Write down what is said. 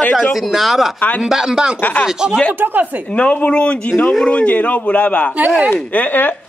Nzinaaba mba nkoze eki? Oba kutokose. N'obulungi era obulaba.